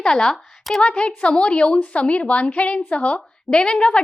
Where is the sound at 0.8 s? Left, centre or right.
Left.